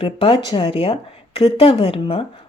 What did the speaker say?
Kripacharya, Kritavarma.